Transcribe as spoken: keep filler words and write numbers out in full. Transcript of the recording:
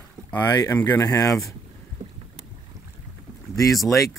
I am gonna have these lake